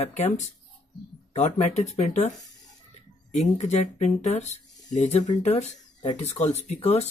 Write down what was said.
Webcams, dot matrix printer, inkjet printers, laser printers, that is called speakers.